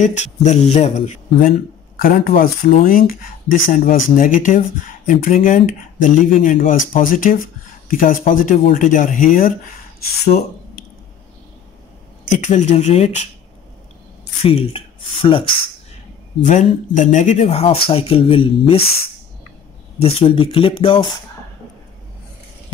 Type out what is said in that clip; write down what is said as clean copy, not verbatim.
The level. When current was flowing, this end was negative, entering end, the leaving end was positive, because positive voltage are here, so it will generate field flux. When the negative half cycle will miss, this will be clipped off.